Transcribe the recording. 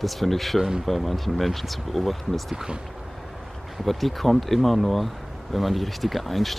Das finde ich schön, bei manchen Menschen zu beobachten, dass die kommt. Aber die kommt immer nur, wenn man die richtige Einstellung